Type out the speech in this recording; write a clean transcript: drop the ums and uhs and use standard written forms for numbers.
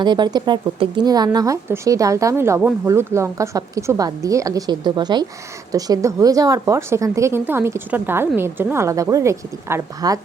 আমাদের বাড়িতে প্রায় প্রত্যেক দিনই রান্না হয়। তো সেই ডালটা আমি লবণ, হলুদ, লঙ্কা সব কিছু বাদ দিয়ে আগে সেদ্ধ বসাই। তো সেদ্ধ হয়ে যাওয়ার পর সেখান থেকে কিন্তু আমি কিছুটা ডাল মেয়ের জন্য আলাদা করে রেখে দিই। আর ভাত।